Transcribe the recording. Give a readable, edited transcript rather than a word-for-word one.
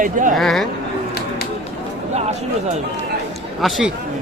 হ্যাঁ হ্যাঁ, 80।